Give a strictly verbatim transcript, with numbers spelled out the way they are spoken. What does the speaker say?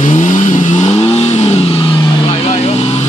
Vai, vai, oh.